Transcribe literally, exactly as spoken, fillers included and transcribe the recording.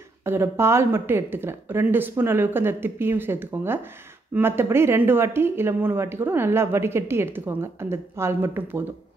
அதோட பால் மட்டும் எடுத்துக்கிறேன். ரெண்டு ஸ்பூன் அளவுக்கு அந்த திப்பியும் சேர்த்துக்கோங்க. மற்றபடி ரெண்டு வாட்டி இல்லை மூணு வாட்டி கூட நல்லா வடிகட்டி எடுத்துக்கோங்க. அந்த பால் மட்டும் போதும்.